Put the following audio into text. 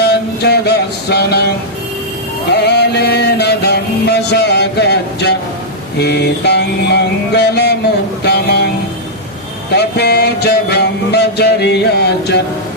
Ñāṇañca dassanaṃ, kālena dhammasākacchā, etaṃ maṅgalamuttamaṃ. Tapo ca brahmacariyañca,